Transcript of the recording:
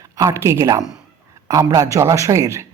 আটকে গেলাম। আমরা জলাশয়ের।